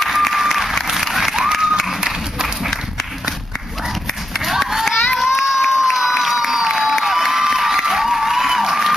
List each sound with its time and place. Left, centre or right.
0.0 s applause: centre
1.3 s a sound: centre
2.0 s run: centre
4.5 s run: centre
5.2 s crowd: centre
7.1 s cheering: centre